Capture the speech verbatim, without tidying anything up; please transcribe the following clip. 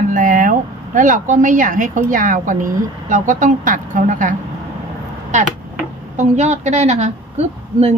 แล้วแล้วเราก็ไม่อยากให้เขายาวกว่านี้เราก็ต้องตัดเขานะคะ ตัด ตรงยอดก็ได้นะคะกึ๊บหนึ่ง